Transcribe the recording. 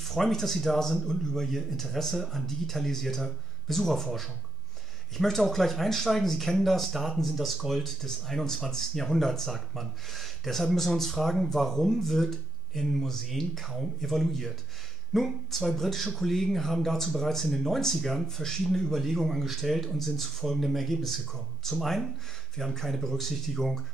Ich freue mich, dass Sie da sind und über Ihr Interesse an digitalisierter Besucherforschung. Ich möchte auch gleich einsteigen. Sie kennen das, Daten sind das Gold des 21. Jahrhunderts, sagt man. Deshalb müssen wir uns fragen, warum wird in Museen kaum evaluiert? Nun, zwei britische Kollegen haben dazu bereits in den 90ern verschiedene Überlegungen angestellt und sind zu folgendem Ergebnis gekommen. Zum einen, wir haben keine Berücksichtigung